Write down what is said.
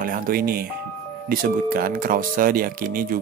Oleh hantu ini. Disebutkan Krause diyakini juga.